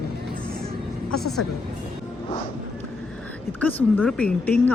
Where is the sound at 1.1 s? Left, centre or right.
Left.